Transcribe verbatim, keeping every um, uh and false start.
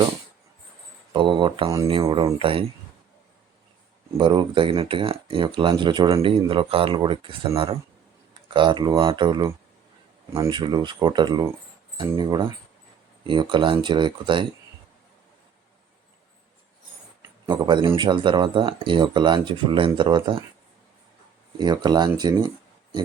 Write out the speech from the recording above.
పొగగొట్టం అన్నీ కూడా ఉంటాయి. బరువుకు తగినట్టుగా ఈ యొక్క లాంచ్లో చూడండి, ఇందులో కార్లు కూడా ఎక్కిస్తున్నారు. కార్లు, ఆటోలు, మనుషులు, స్కూటర్లు అన్నీ కూడా ఈ యొక్క లాంచీలో ఎక్కుతాయి. ఒక పది నిమిషాల తర్వాత ఈ యొక్క లాంచీ ఫుల్ అయిన తర్వాత ఈ యొక్క లాంచీని.